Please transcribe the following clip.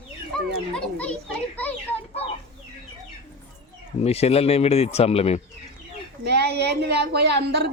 మీ చెల్లెల్ని ఏమి విడదీచ్చాంలే మేము. మే ఏంది మే పోయి అందరు.